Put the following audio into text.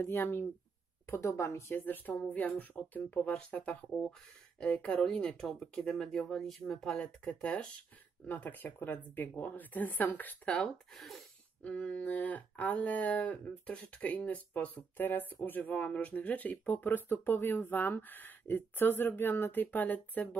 Mediami podoba mi się, zresztą mówiłam już o tym po warsztatach u Karoliny Czołby, kiedy mediowaliśmy paletkę też. No tak się akurat zbiegło, że ten sam kształt, ale w troszeczkę inny sposób. Teraz używałam różnych rzeczy i po prostu powiem Wam, co zrobiłam na tej paletce, bo